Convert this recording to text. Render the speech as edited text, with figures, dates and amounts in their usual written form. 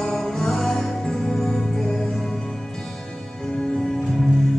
My purpose.